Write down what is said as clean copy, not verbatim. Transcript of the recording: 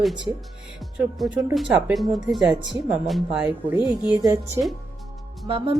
হয়েছে। প্রচণ্ড চাপের মধ্যে যাচ্ছি। মামাম বাই করে এগিয়ে যাচ্ছে। মামাম।